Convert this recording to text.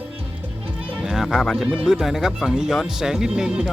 ภาพอาจจะมืดๆหน่อยนะครับ ฝั่งนี้ย้อนแสงนิดนึงพี่น้อง